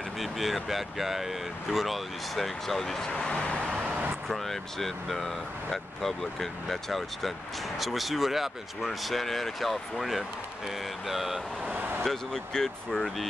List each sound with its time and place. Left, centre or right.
0.2 s speech: centre
3.3 s vehicle: centre
4.3 s speech: centre
12.0 s speech: centre